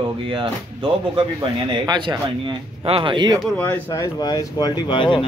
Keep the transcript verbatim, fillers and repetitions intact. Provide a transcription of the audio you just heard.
हो गया, दो बुकां भी बननियां ने, एक अच्छा। बननी है। हाँ हाँ ये Paper wise, size wise, quality wise।